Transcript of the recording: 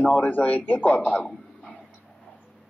نارضایتی کارفرما.